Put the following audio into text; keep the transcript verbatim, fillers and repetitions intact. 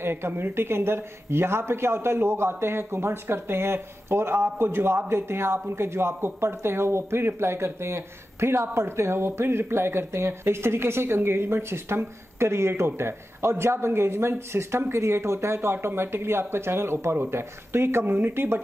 Community के अंदर यहाँ पे क्या होता है, लोग आते हैं, कमेंट्स करते हैं और आपको जवाब देते हैं, आप उनके जवाब को पढ़ते हो, वो फिर रिप्लाई करते हैं, फिर आप पढ़ते हो, वो फिर रिप्लाई करते हैं। इस तरीके से एक engagement system create होता है और जब engagement system create होता है तो ऑटोमेटिकली आपका चैनल ऊपर होता है। तो ये कम्युनिटी।